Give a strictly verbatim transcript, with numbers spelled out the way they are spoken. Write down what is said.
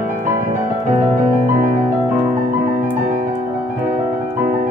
(no speech)